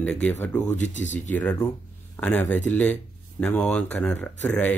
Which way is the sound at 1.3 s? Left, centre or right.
Centre.